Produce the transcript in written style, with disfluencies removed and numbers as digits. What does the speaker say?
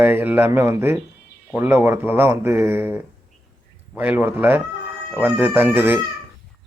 எல்லாமே வந்து கொல்லை ஓரத்தில் தான் வந்து வயல் ஓரத்தில் வந்து தங்குது.